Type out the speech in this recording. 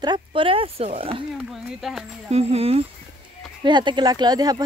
Atrás por eso. Bien bonita se mira. Fíjate que la Claudia.